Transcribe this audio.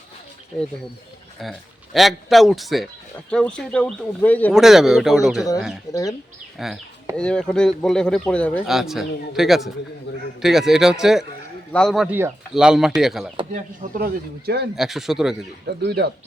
এই দেখেন। হ্যাঁ, একটা উঠছে। একটা উঠছে, এটা উঠবে, এই যে উঠে যাবে, ওটা উঠে, হ্যাঁ। এই দেখেন। হ্যাঁ। এই যে এখন বললে এখনই পড়ে যাবে। আচ্ছা, ঠিক আছে, ঠিক আছে। এটা হচ্ছে লাল মাটিয়া। লাল মাটিয়া কালার। এটা 117 কেজি, বুঝছেন? 117 কেজি। এটা দুই দাঁত।